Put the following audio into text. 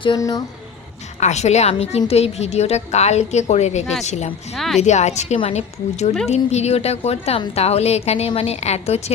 জন্য। আসলে আমি কিন্তু এই ভিডিওটা কালকে করে রেখেছিলাম। যদি আজকে মানে পুজোর দিন ভিডিওটা করতাম তাহলে এখানে মানে এত।